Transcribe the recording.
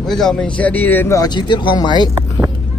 Bây giờ mình sẽ đi đến vào chi tiết khoang máy.